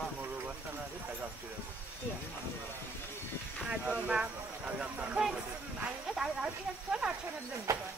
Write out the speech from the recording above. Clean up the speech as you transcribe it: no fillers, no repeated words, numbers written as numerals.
მორობასთან არის დაკავშირებული. დიახ. მადლობა. თქვენ აიღეთ, არ პირად თქვენ არჩევნებზე მიდივართ.